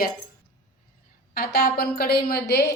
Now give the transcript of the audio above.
आता आपण कढईमध्ये.